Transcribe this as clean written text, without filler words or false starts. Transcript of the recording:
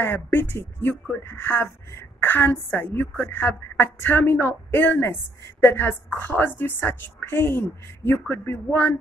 Diabetic, you could have cancer, you could have a terminal illness that has caused you such pain. You could be one.